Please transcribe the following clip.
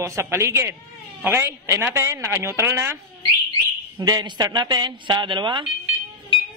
Sa paligid. Okay, tayo natin, naka-neutral na. And then, start natin sa dalawa.